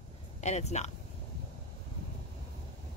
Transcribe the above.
And it's not.